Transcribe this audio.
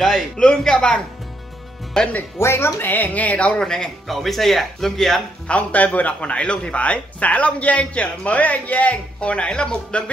Đây, Lương Cao Bằng. Tên này quen lắm nè, nghe đâu rồi nè. Độ Mixi à, Lương Kỳ Anh. Không, tên vừa đọc hồi nãy luôn thì phải. Xã Long Giang, chợ mới An Giang. Hồi nãy là một đơn.